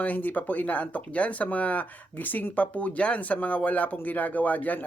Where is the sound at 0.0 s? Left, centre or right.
Left.